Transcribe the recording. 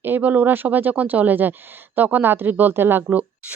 এই বলে ওরা সবাই যখন চলে যায় তখন আদ্রিত বলতে লাগলো।